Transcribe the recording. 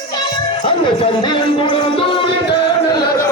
அந்த சந்திரன் குணம் தூவிட்ட.